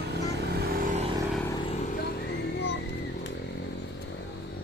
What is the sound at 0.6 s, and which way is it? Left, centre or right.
Vehicle, right.